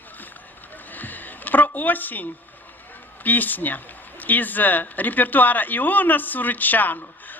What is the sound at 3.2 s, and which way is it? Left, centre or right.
A woman's voice, left.